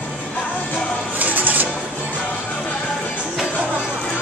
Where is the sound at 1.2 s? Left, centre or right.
Right.